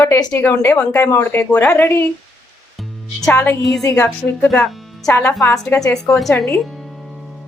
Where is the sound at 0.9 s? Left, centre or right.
Left.